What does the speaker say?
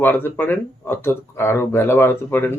বাড়াতে পারেন, অর্থাৎ আরও বেলা বাড়াতে পারেন।